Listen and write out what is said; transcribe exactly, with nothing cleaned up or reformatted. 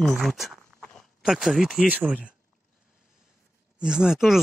Ну вот. Так-то вид есть вроде. Не знаю, тоже.